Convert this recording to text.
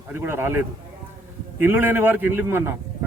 అది కూడా రాలేదు. ఇల్లు లేని వారికి ఇల్లు ఇమ్మన్నాం.